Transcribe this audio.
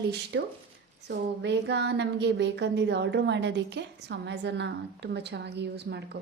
ಇಷ್ಟು. ಸೊ ಬೇಗ ನಮಗೆ ಬೇಕಂದಿದ್ದು ಆರ್ಡ್ರ್ ಮಾಡೋದಕ್ಕೆ ಸೊ ಅಮೆಝಾನ್ನ ತುಂಬ ಚೆನ್ನಾಗಿ ಯೂಸ್ ಮಾಡ್ಕೊ.